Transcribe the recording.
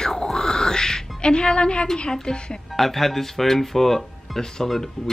And how long have you had this phone? I've had this phone for a solid week.